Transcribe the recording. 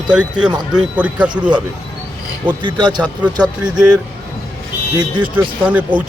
তারিখ থেকে মাধ্যমিক পরীক্ষা শুরু হবে। প্রতিটা ছাত্রছাত্রীদের নির্দিষ্ট স্থানে পৌঁছে।